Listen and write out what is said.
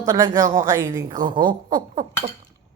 Talaga ako kainin ko.